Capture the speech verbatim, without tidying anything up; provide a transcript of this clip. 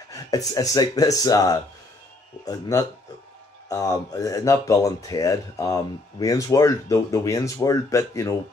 It's, it's like this, uh, not, um, not Bill and Ted, um, Wayne's World, the, the Wayne's World bit, you know.